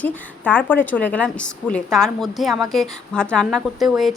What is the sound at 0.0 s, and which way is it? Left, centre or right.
A woman's voice, centre.